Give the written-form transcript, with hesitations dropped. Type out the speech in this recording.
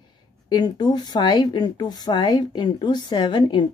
into 5 into 5 into 7 into।